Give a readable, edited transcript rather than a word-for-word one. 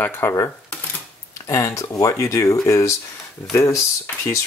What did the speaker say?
cover. And what you do is this piece